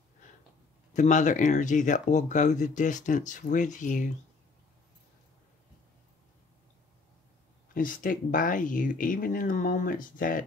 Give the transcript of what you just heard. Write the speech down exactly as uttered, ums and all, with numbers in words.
The mother energy that will go the distance with you and stick by you, even in the moments that